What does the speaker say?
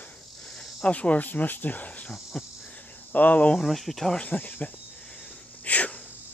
I swear it's must do. Oh Lord, it makes me tired thinking about it.